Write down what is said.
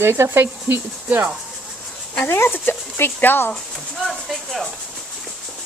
有一个 fake girl。 I think that's a big doll. No, it's a fake girl.